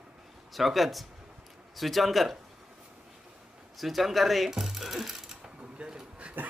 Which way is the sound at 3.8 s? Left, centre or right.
Centre.